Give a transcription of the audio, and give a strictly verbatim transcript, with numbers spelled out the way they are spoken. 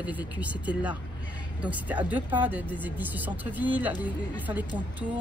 Avait vécu, c'était là. Donc c'était à deux pas des, des églises du centre-ville, il fallait qu'on tourne.